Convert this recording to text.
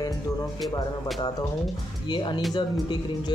इन दोनों के बारे में बताता हूँ। ये अनीज़ा ब्यूटी क्रीम जो